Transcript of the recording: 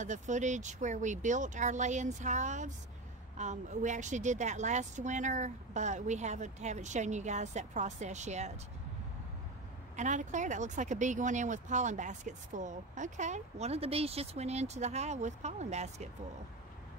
The footage where we built our Layens hives. We actually did that last winter, but we haven't shown you guys that process yet. And I declare that looks like a bee going in with pollen baskets full. Okay, one of the bees just went into the hive with pollen basket full.